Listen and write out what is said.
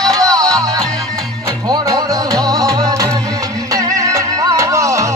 Khodal.